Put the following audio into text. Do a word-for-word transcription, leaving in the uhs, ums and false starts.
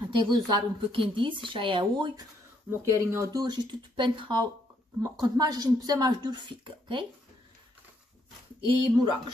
Então eu vou usar um pouquinho disso, já é oito, uma colherinha ou duas, isto tudo depende how, quanto mais a gente puser, mais duro fica, ok? E morangos.